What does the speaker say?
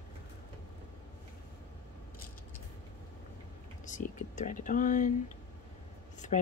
So you could thread it on, thread